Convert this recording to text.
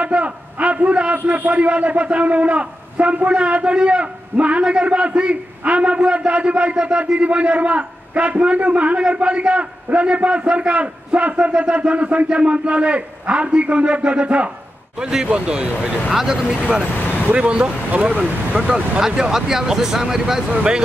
आफू र आफ्ना परिवारलाई बचाउन हुन सम्पूर्ण आदरणीय महानगरवासी आमा बुवा दाजुभाइ तथा दिदीबहिनीहरूमा काठमाडौँ महानगरपालिका र नेपाल सरकार स्वास्थ्य तथा जनसङ्ख्या मन्त्रालय हार्दिक अनुरोध गर्दछ। कहिलेदेखि बन्द हो यो अहिले? आजको मितिबाट पुरै बन्द? अब टोटल अति आवश्यक सामग्री बाहेक।